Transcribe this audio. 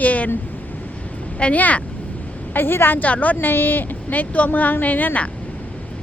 ยน แต่เนี่ย ไอ้ที่ลานจอดรถในตัวเมืองในนั่นน่ะ